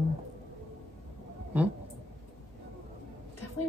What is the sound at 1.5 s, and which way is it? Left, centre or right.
Speech, centre.